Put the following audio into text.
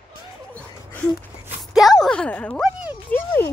Stella, what are you doing?